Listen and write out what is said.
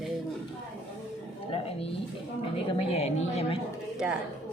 ดึง แล้วอันนี้ก็ไม่แย่นี้ใช่ไหม จ้ะ